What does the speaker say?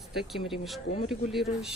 С таким ремешком регулирующим.